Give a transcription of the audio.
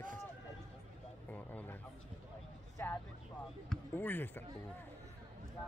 Vamos, Andrés. Uy, ahí está. Uy.